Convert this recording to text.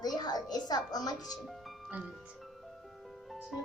Hesaplamak için. Evet. Şimdi